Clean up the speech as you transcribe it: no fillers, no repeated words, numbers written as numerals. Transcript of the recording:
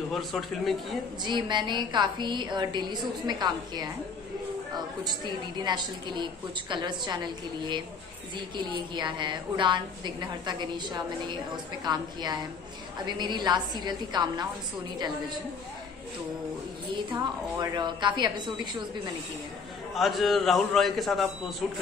और शॉर्ट फिल्में की है? जी, मैंने काफ़ी डेली सोप्स में काम किया है। कुछ थी डीडी नेशनल के लिए, कुछ कलर्स चैनल के लिए, जी के लिए किया है। उड़ान, विघ्नहर्ता गणेशा, मैंने उस पर काम किया है। अभी मेरी लास्ट सीरियल थी कामना ऑन सोनी टेलीविजन, तो ये था। और काफ़ी एपिसोडिक शोज भी मैंने किए हैं। आज राहुल रॉय के साथ आप शूट।